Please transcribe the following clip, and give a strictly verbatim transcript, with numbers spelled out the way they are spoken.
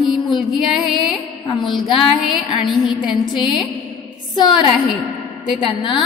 ही मुलगी आहे, हा मुलगा आहे आणि ही त्यांचे सर आहे. ते त्यांना.